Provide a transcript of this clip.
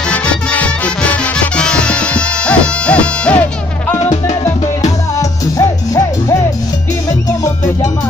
Hey, hey, hey, ¿a dónde la peinada? Hey, hey, hey, dime cómo te llamas.